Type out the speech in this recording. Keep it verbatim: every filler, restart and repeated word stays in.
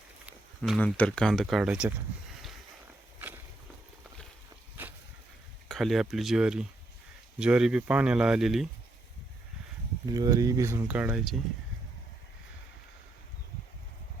नंतर कांदा काढायच्यात. खाली आपली ज्वारी, ज्वारी बी पाण्याला आलेली, ज्वारी भिजून काढायची.